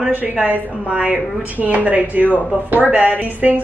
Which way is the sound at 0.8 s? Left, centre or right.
Right.